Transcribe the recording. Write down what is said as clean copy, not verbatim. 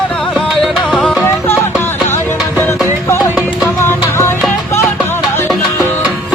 Narayana.